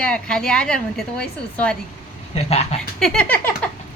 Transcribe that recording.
खाली आल्यावर म्हणते तर वैसू सॉरी.